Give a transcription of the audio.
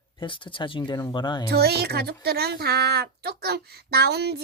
Fast charging 되는 거라. 예, 저희 가족들은 다 조금 나온 지.